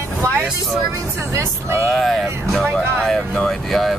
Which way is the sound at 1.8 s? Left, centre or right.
Centre.